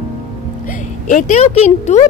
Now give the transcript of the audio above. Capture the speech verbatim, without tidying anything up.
এতেও কিন্তু।